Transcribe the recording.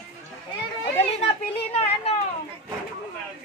O, dali na, pili na, ano.